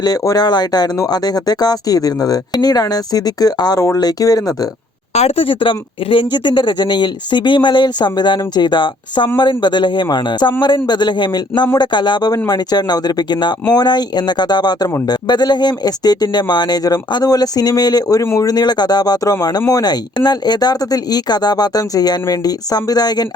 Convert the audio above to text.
ഒരാളായിട്ടായിരുന്നു അദ്ദേഹത്തെ കാസ്റ്റ് ചെയ്തിരുന്നത്. പിന്നീടാണ് സിദ്ദിഖ് ആ റോളിലേക്ക് വരുന്നത്. അടുത്ത ചിത്രം രഞ്ജിത്തിന്റെ രചനയിൽ സിബി മലയിൽ സംവിധാനം ചെയ്ത സമ്മർ ഇൻ ബെത്ലഹേമാണ്. സമ്മർ ഇൻ ബെത്ലഹേമിൽ നമ്മുടെ കലാഭവൻ മണിച്ചേട്ടൻ അവതരിപ്പിക്കുന്ന മോനായി എന്ന കഥാപാത്രമുണ്ട്. ബെത്ലഹേം എസ്റ്റേറ്റിന്റെ മാനേജറും അതുപോലെ സിനിമയിലെ ഒരു മുഴുനീള കഥാപാത്രവുമാണ് മോനായി. എന്നാൽ യഥാർത്ഥത്തിൽ ഈ കഥാപാത്രം ചെയ്യാൻ വേണ്ടി സംവിധായകൻ